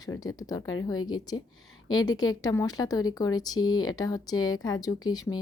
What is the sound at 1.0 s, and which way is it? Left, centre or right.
Speech, left.